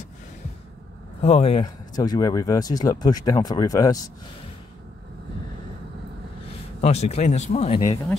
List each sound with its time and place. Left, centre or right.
1.2 s speech: left
6.8 s speech: left